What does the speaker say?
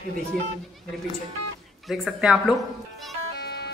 ये देखिए मेरे पीछे देख सकते हैं आप लोग।